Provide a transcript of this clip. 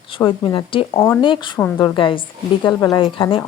শহীদ মিনারটি অনেক সুন্দর গাইস। বিকালবেলা এখানে।